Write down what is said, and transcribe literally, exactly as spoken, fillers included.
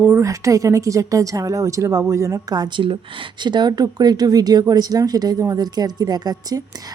ওর একটা এখানে কিছু একটা ঝামেলা হয়েছিল, বাবু ওই জন্য কাঁদছিল, সেটাও টুক করে একটু ভিডিও করেছিলাম, সেটাই তোমাদেরকে আর কি দেখাচ্ছি।